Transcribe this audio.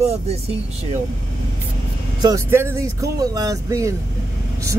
Above this heat shield. So instead of these coolant lines being